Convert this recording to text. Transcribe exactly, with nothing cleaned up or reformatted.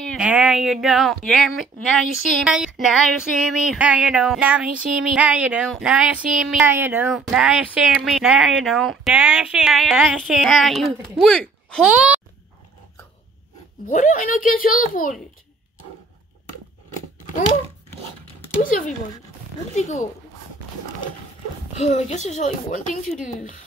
Now you don't. Yeah, me. Now you see me. Now you see me. Now you don't. Now you see me. Now you don't. Now you see me. Now you don't. Now you see me. Now you don't. Now you see. Now you see. Now you. Wait, huh? Why did I not get teleported? Huh? Where's everybody? Where did they go? I guess there's only one thing to do.